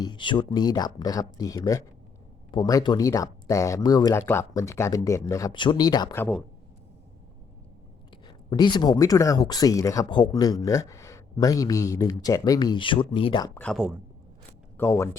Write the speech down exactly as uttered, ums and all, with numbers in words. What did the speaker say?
ชุดนี้ดับนะครับนี่เห็นไหม ผมให้ตัวนี้ดับ แต่เมื่อเวลากลับมันจะกลายเป็นเด่นนะครับ ชุดนี้ดับครับผม วันที่ สิบหก มิถุนาหกสี่นะครับ หกหนึ่ง นะ ไม่มี หนึ่งเจ็ด ไม่มีชุดนี้ดับครับผม ก็วัน